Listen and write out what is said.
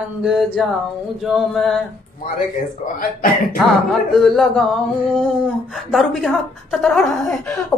रंग जाऊं जो मैं मारे इसको हाथ लगाऊं, दारू पी के हाथ थरथरा रहा है।